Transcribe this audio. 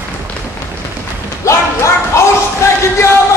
Lang, lang ausstrecken die Arme!